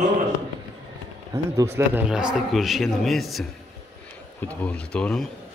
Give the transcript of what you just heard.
Ana do'stlar davrasida ko'rishga nima etsin? Futbolni, to'g'rimi?